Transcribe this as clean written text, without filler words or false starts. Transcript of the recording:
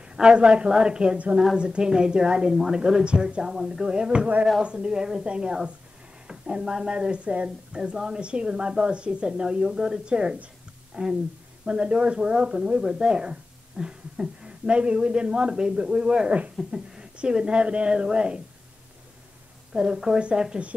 I was like a lot of kids when I was a teenager. I didn't want to go to church. I wanted to go everywhere else and do everything else. And my mother said, as long as she was my boss, she said, no, you'll go to church. And when the doors were open, we were there. Maybe we didn't want to be, but we were. She wouldn't have it any other way. But of course, after she